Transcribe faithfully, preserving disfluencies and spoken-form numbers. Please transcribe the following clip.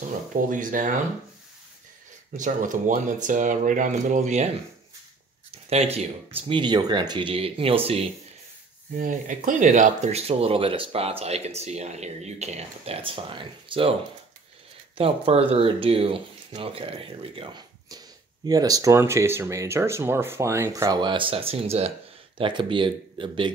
I'm gonna pull these down. I'm gonna start with the one that's uh, right on the middle of the M. Thank you. It's mediocre M T G, and you'll see I cleaned it up. There's still a little bit of spots I can see on here. You can't, but that's fine. So, without further ado, okay, here we go. You got a Storm Chaser Mage. There's some more flying prowess. That seems a that could be a, a big